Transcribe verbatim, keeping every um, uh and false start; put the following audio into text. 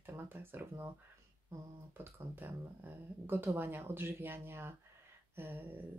Tematach, zarówno pod kątem gotowania, odżywiania,